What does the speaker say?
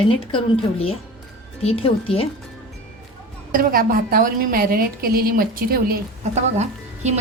Marinate करून ठेवली आहे, ती ठेवती आहे. तर बघा, भातावर मी मॅरिनेट केलेली मच्छी ठेवली आहे. आता बघा, ही.